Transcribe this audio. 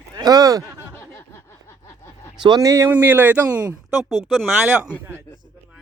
เออ สวนนี้ยังไม่มีเลยต้องปลูกต้นไม้แล้ว ใช่ปลูกต้นไม้